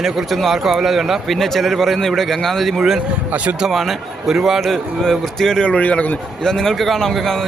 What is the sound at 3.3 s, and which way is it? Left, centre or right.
Speech, right.